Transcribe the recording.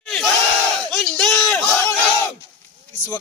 वंदे।